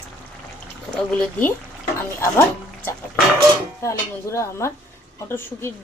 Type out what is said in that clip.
ধোকাগুলো দিয়ে আমি আবার চাপা দেবো। তাহলে বন্ধুরা আমার মটরশুঁটির।